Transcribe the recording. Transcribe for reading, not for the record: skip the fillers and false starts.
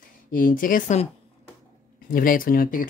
И интересным является у него.